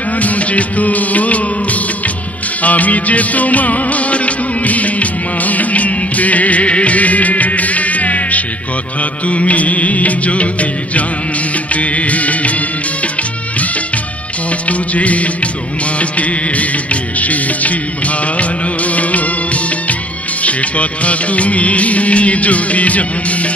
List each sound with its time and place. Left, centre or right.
0.2 s music: left
9.3 s music of bollywood: left
11.7 s music: left
14.7 s music of bollywood: left